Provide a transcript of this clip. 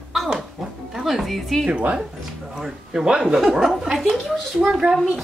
Oh, That was easy. What? Dude, what? That's hard. Dude, what in the world? I think you just weren't grabbing me.